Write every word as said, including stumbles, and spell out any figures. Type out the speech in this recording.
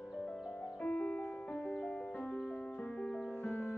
(no speech)